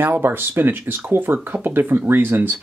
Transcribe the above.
Malabar spinach is cool for a couple different reasons.